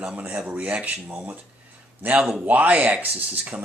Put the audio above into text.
I'm going to have a reaction moment. Now the y-axis is coming.